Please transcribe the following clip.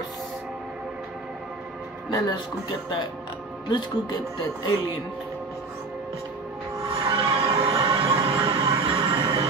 Now let's go get that. Let's go get that alien.